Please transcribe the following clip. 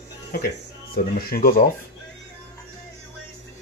Okay, so the machine goes off.